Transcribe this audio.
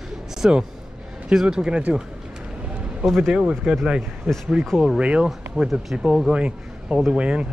So here's what we're gonna do. Over there we've got like this really cool rail with the people going all the way in.